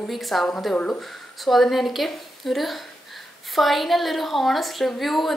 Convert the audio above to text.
Weeks ആവുന്നതേ ഉള്ളൂ. So അതിന് എനിക്ക് ഒരു ഫൈനൽ ഒരു ഹോണസ്റ്റ് റിവ്യൂ.